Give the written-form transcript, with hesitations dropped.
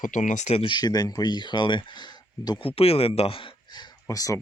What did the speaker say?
Потім на слідуючий день поїхали, докупили, да. Ось.